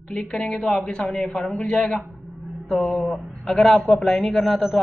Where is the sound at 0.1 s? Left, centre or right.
Centre.